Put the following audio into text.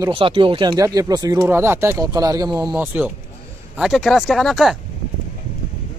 Ruxsati yo'q ekan deyapti, eplasa yuraveradi, atak orqalariga muammosi yo'q. Aka, kraska qanaqa?